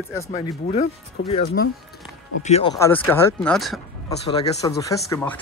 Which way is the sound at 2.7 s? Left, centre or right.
Centre.